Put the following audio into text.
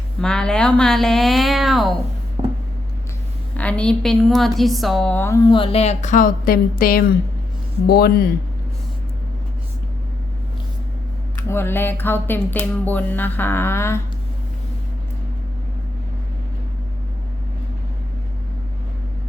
มาแล้วมาแล้ว อันนี้เป็นงวดที่สองงวดแรกเข้าเต็มเต็ม บน งวดแรกเข้าเต็มเต็มบนนะคะ